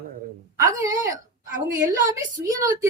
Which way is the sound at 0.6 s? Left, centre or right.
Centre.